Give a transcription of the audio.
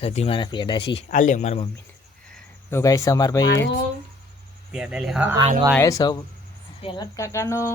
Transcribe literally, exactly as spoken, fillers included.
સધી મારા પેડા છે, આ લે મારા મમ્મી. તો ગાઈસ, અમારા ભાઈ પેડા લે હાલવા આવ્યો સબ. પેલા કાકાનો.